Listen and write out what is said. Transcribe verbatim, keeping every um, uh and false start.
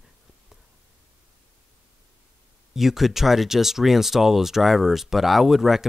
You could try to just reinstall those drivers, but I would recommend